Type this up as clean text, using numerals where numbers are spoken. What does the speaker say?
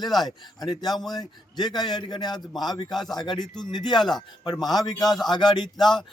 आहे आणि त्यामुळे जे काही या ठिकाणी आज महाविकास आघाडीतून निधी आला, पण महाविकास आघाडीतला.